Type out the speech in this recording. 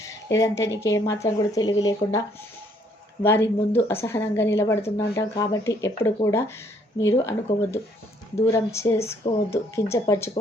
లేదంటే నీకు ఏమాత్రం కూడా తెలివి లేకుండా వారి ముందు అసహనంగా నిలబడుతుంటాం. కాబట్టి ఎప్పుడు కూడా మీరు అనుకోవద్దు, దూరం చేసుకోవద్దు, కించపరచుకో.